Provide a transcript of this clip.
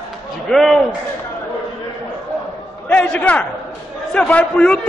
Digão. Ei, Edgar, você vai pro YouTube.